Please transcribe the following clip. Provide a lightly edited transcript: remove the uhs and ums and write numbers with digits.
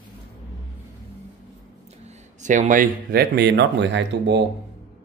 Xiaomi Redmi Note 12 Turbo.